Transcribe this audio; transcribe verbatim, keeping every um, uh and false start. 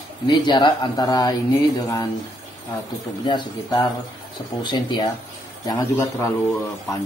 Ini jarak antara ini dengan uh, tutupnya sekitar sepuluh sentimeter ya. Jangan juga terlalu panjang.